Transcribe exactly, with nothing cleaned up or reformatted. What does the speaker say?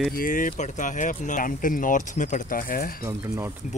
ये पड़ता है अपना ब्रैम्पटन नॉर्थ में पड़ता है। Brampton north.